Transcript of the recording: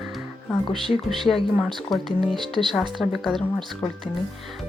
ಖುಷಿ ಖುಷಿಯಾಗಿ ಮಾಡಿಸ್ಕೊಳ್ತೀನಿ. ಎಷ್ಟು ಶಾಸ್ತ್ರ ಬೇಕಾದರೂ ಮಾಡಿಸ್ಕೊಳ್ತೀನಿ.